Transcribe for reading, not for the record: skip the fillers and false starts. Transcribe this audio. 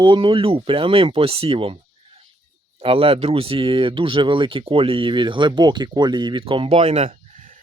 По нулю, прямим посівом. Але, друзі, дуже великі колії глибокі колії від комбайна.